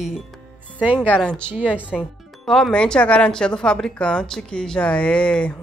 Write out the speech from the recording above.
Sem garantia e sem somente a garantia do fabricante, que já é